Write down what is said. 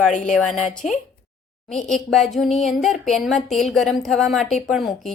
વાળી લેવાના છે. મેં એક બાજુની અંદર પેનમાં તેલ ગરમ થવા માટે પણ મૂકી.